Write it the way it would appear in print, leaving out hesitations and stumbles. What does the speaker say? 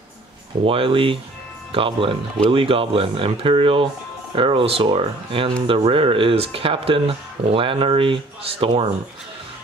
Wiley Goblin, Willy Goblin, Imperial Aerosaur, and the rare is Captain Lannery Storm.